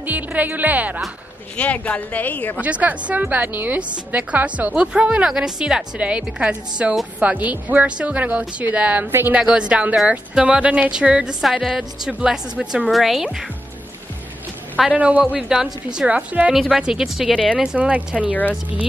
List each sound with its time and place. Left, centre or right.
0.0 s speech: right
1.6 s speech: centre
2.6 s a woman's voice: centre
12.8 s speech: centre
14.9 s a woman's voice: centre
16.5 s speech: centre
17.7 s speech: centre